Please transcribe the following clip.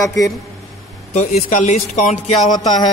आखिर तो इसका लीस्ट काउंट क्या होता है?